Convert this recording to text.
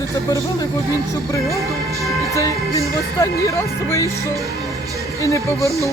Це перевели його в іншу бригаду, і це він в останній раз вийшов і не повернувся.